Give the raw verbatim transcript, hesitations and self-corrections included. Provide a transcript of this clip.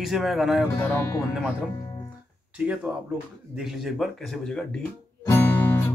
से मैं गाना बता रहा हूँ आपको वंदे मातरम, ठीक है। तो आप लोग देख लीजिए एक बार कैसे बजेगा। डी।